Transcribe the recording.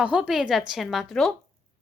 পেয়ে যাচ্ছেন মাত্র।